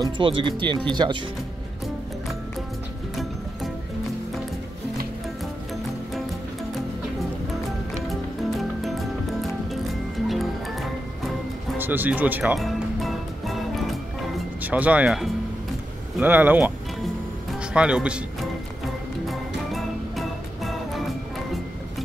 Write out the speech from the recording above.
坐这个电梯下去。这是一座桥，桥上呀，人来人往，川流不息。